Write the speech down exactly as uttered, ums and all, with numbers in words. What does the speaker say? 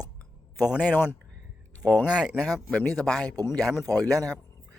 ฝ่อแน่นอน ฝ่อง่ายนะครับ แบบนี้สบายผมอยากให้มันฝ่ออยู่แล้วนะครับ